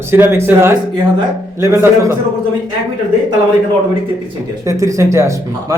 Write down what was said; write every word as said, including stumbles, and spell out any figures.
সিরামিক্সে যায়। ইহা যায়। লেভেলটা সোজা। সিরামিক্সের উপর যদি আমি এক মিটার দেই, তাহলে আমার এখানে অটোমেটিক তেত্রিশ সেন্টি আসবে। তেত্রিশ সেন্টি আসবে। হ্যাঁ।